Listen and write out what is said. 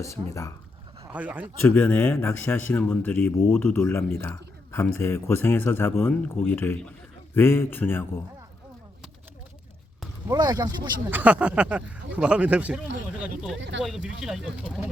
습니다. 주변에 낚시하시는 분들이 모두 놀랍니다. 밤새 고생해서 잡은 고기를 왜 주냐고. 몰라요. 그냥 주고 싶네. 마음에 드시. 새로운 분이 오셔가지고 또 우와 이거 밀치나 이거.